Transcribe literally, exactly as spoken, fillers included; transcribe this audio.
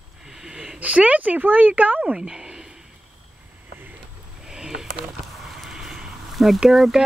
Sissy, where are you going? My girl got.